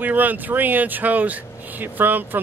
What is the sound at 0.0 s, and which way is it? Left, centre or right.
Speech, right.